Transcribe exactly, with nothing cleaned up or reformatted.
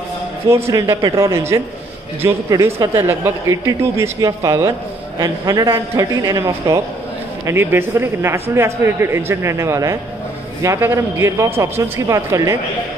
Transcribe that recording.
Four cylinder petrol engine, जो कि produce करता है लगभग eighty two B H P of power and hundred and thirteen N M of torque. And ये basically एक naturally aspirated engine रहने वाला है। यहाँ पे अगर हम gear box options की बात कर लें।